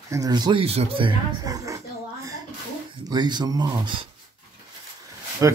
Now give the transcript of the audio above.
And there's leaves up there. Dinosaurs are still alive. That'd be cool. Leaves and moss. Look.